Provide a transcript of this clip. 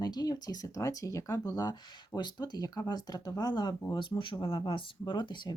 Надію в цій ситуації, яка була ось тут, яка вас дратувала або змушувала вас боротися.